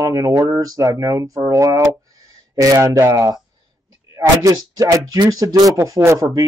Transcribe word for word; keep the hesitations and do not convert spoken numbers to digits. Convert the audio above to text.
in orders that I've known for a while. And uh, I just, I used to do it before for B.